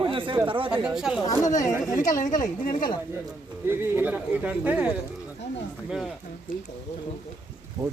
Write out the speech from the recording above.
వెనకాల వెనకాల, ఇది వెనకాల. ఇది ఇటంటే.